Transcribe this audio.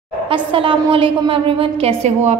अस्सलामुअलैकुम एवरीवन, कैसे हो आप?